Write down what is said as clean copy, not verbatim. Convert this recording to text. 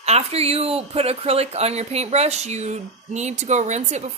After you put acrylic on your paintbrush, you need to go rinse it before.